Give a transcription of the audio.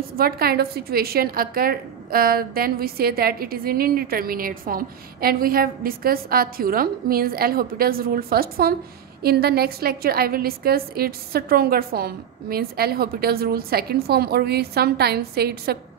What kind of situation occur, then we say that it is in indeterminate form. And we have discussed a theorem, means L'Hopital's rule first form. In the next lecture I will discuss its stronger form, means L'Hopital's rule second form, or we sometimes say it's a